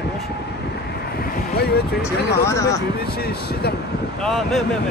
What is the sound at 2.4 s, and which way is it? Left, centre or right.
Speech, centre.